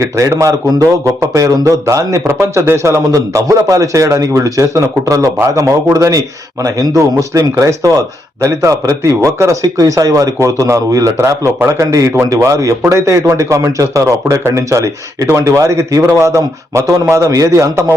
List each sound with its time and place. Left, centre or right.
0.0 s a man's voice: right